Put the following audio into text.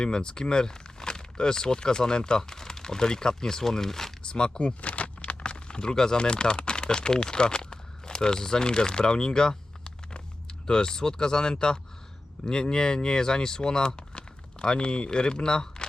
Skimmer. To jest słodka zanęta o delikatnie słonym smaku. Druga zanęta, też połówka. To jest Zaninga z Browninga. To jest słodka zanęta. Nie jest ani słona, ani rybna.